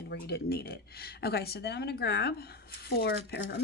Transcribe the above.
Where you didn't need it. Okay, so then I'm going to grab four pair. I'm